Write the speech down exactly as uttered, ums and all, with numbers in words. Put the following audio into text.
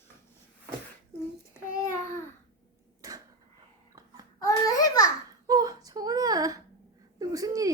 태야. 얼른 해봐. 어, 정훈아, 너 무슨 일?